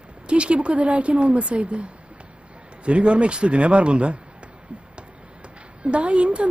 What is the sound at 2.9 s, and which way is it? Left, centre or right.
Speech, right.